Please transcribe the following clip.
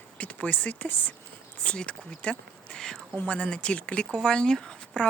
Підписуйтесь, слідкуйте. У мене не тільки лікувальні вправи.